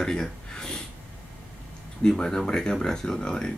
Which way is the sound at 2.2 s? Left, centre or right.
Centre.